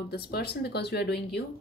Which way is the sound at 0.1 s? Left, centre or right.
Left.